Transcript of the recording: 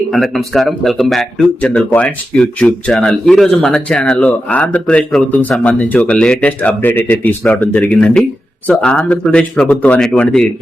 అందరికి నమస్కారం. Welcome back to General Points YouTube channel. ఈ రోజు మన ఛానల్లో ఆంధ్రప్రదేశ్ ప్రభుత్వం సంబంధించి ఒక లేటెస్ట్ అప్డేట్ అయితే తీసుకురావడం జరిగిందండి. సో ఆంధ్రప్రదేశ్ ప్రభుత్వం అనేటువంటిది